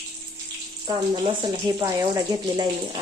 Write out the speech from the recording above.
कांदा मसाला हे पहा एवढा घेतलेला आहे मी.